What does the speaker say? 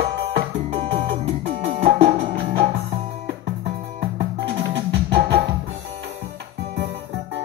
(no speech)